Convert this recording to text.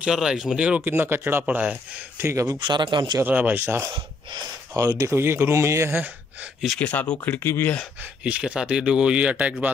चल रहा है इसमें, देख रहे हो कितना कचरा पड़ा है, ठीक है। अभी सारा काम चल रहा है भाई साहब। और देखो ये एक रूम ये है, इसके साथ वो खिड़की भी है, इसके साथ ये देखो ये अटैच।